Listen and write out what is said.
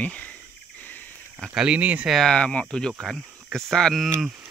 Kali ini saya mau tunjukkan kesan.